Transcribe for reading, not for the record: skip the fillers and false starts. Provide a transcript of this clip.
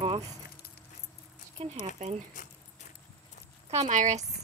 Off. Which can happen. Come, Iris.